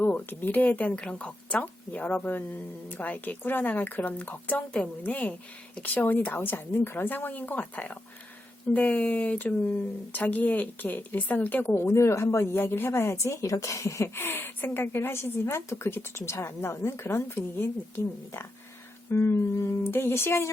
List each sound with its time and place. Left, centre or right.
0.0 s speech: left